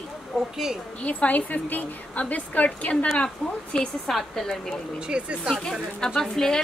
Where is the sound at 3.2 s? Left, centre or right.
Centre.